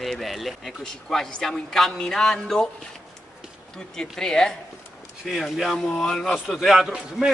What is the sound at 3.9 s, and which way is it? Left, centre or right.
A man's voice, centre.